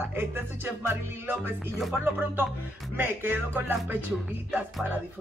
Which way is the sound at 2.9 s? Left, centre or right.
Right.